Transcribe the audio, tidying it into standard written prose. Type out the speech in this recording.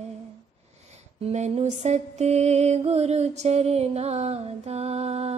मैनू सतगुरु चरना दा।